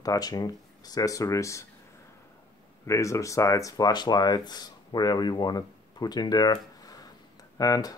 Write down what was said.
Attaching accessories, laser sights, flashlights, whatever you want to put in there. And